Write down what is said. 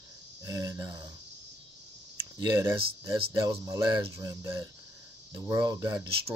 And yeah, that was my last dream, that the world got destroyed.